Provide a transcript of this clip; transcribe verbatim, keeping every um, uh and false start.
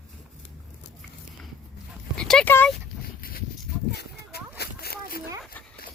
Czekaj! Dokładnie.